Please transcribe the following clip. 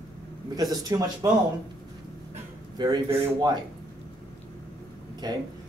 Because there's too much bone, very, very white. Okay?